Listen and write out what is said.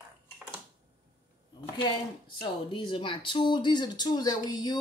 Okay, so these are my tools. These are the tools that we use.